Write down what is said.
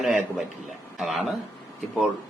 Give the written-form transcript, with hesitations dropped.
അയാൾക്ക് പറ്റില്ല. അതാണ് ഇപ്പോൾ.